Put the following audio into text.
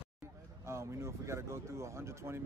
We knew if we got to go through 120